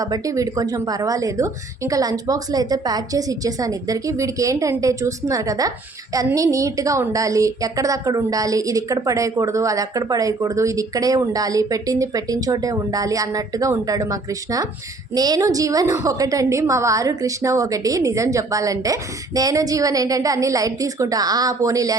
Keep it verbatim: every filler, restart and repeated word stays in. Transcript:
కాబట్టి వీడు కొంచెం పర్వాలేదు. ఇంకా లంచ్ బాక్స్లో అయితే ప్యాక్ చేసి ఇచ్చేసాను ఇద్దరికి. వీడికి ఏంటంటే చూస్తున్నారు కదా, అన్నీ నీట్గా ఉండాలి, ఎక్కడిదక్కడ ఉండాలి, ఇది ఇక్కడ పడేయకూడదు, అది అక్కడ పడేయకూడదు, ఇది ఇక్కడే ఉండాలి, పెట్టింది పెట్టిన చోటే ఉండాలి అన్నట్టుగా ఉంటాడు మా కృష్ణ. నేను జీవన్ ఒకటండి, మా వారు కృష్ణ ఒకటి. నిజం చెప్పాలంటే నేను జీవన్ ఏంటంటే అన్నీ లైట్ తీసుకుంటా, ఆ పోనీలే.